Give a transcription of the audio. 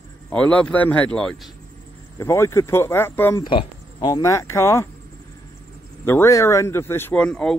I love them headlights. If I could put that bumper on that car, the rear end of this one I